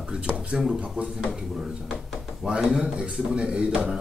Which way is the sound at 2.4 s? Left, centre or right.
Centre.